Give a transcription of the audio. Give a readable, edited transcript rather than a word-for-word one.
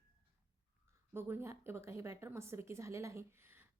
बघून घ्या, हे बघा, हे बॅटर मस्तपैकी झालेलं आहे.